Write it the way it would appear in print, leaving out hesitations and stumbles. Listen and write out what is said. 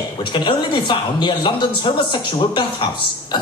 Which can only be found near London's homosexual bathhouse.